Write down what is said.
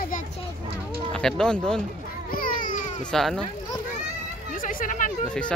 Akit doon, doon. Doon sa ano? Doon sa isa naman, doon. Doon sa isa.